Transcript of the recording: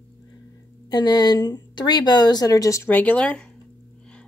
And then 3 bows that are just regular.